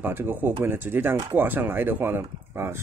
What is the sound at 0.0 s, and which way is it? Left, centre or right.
Speech, right.